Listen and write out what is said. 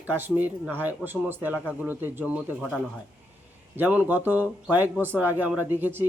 কাশ্মীর না হয় ও সমস্ত এলাকাগুলোতে জম্মুতে ঘটানো হয়। যেমন গত কয়েক বছর আগে আমরা দেখেছি।